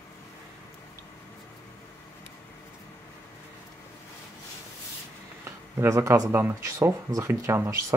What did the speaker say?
Для заказа данных часов заходите на наш сайт.